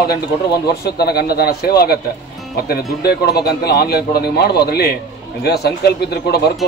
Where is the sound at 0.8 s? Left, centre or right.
Left.